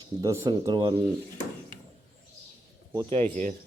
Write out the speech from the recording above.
દર્શન કરવાની પહોંચાય છે.